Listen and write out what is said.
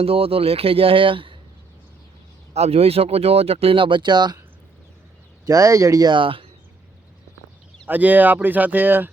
તો લેખે જાય. આપ જોઈ શકો છો ચકલીના બચ્ચા. જય જડિયા. આજે આપણી સાથે.